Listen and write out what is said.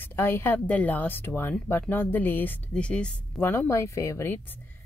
I have the last one, but not the least. This is one of my favorites.